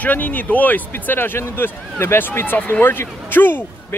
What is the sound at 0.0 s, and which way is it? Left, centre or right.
Speech, left.